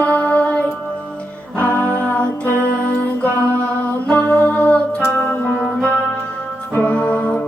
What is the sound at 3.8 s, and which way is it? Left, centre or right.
Music, left.